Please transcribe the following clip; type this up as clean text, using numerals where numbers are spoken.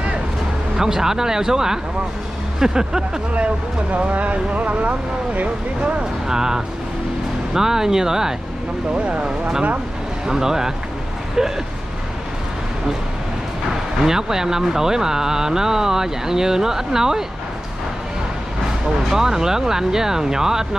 Không sợ nó leo xuống hả? Không. Nó leo cũng bình thường à, nó lanh lắm, nó hiểu biết hết. À, nó nhiêu tuổi rồi? 5 tuổi à, lanh lắm. 5 tuổi hả? Nhóc của em 5 tuổi mà nó dạng như nó ít nói. Có thằng lớn lanh chứ thằng nhỏ ít nói.